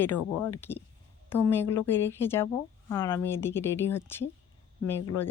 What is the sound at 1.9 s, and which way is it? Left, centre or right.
Speech, centre.